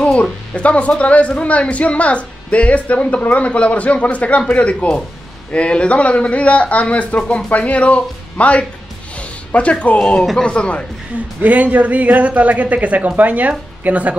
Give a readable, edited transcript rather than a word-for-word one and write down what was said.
Sur. Estamos otra vez en una emisión más de este bonito programa en colaboración con este gran periódico. Les damos la bienvenida a nuestro compañero Mike Pacheco. ¿Cómo estás, Mike? Bien, Jordi, gracias a toda la gente que se acompaña, que nos acompaña.